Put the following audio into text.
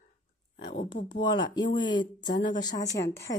哎，我不拨了，因为咱那个纱线太。